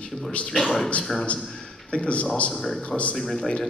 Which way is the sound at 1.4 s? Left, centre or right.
Centre.